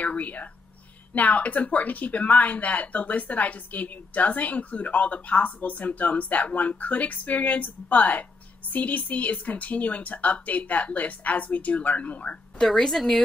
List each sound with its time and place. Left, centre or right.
0.0 s speech: left
12.7 s a woman's voice: centre